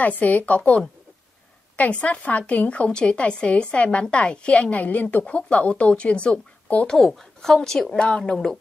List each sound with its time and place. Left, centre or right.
0.2 s a woman's voice: left
1.8 s a woman's voice: left
7.1 s a woman's voice: centre